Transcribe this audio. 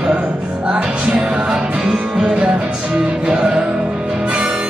I cannot be without you, girl.